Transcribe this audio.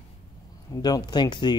I don't think the